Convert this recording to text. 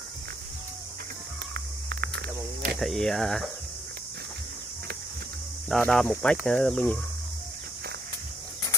Thì đo 1 mét nữa bao nhiêu?